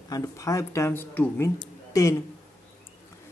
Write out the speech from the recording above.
and 5 times 2 mean 10.